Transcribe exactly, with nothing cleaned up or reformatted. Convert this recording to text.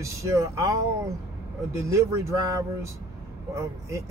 Shall all delivery drivers um,